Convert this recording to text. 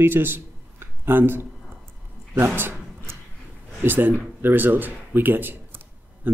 And that is then the result we get. And